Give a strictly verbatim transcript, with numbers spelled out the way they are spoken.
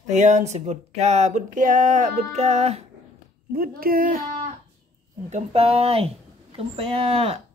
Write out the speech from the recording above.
Ito yun, si Budka. Budka, Budka. Budka. Ang kampay. Kampaya.